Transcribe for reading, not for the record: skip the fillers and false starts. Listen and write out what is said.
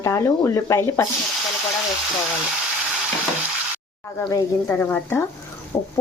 ఉల్లిపాయలు, పచ్చిమిరపకాయలు కూడా వేసుకోవాలి. బాగా వేగిన తర్వాత ఉప్పు.